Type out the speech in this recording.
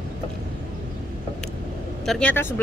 Ternyata sebelah.